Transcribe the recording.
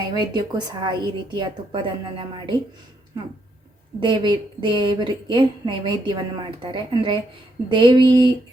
ನೈವೇದ್ಯಕ್ಕೂ ಸಹ ಈ ರೀತಿಯ ತುಪ್ಪದನ್ನನ್ನು ಮಾಡಿ ದೇವರಿಗೆ ನೈವೇದ್ಯವನ್ನು ಮಾಡ್ತಾರೆ. ಅಂದರೆ ದೇವಿ.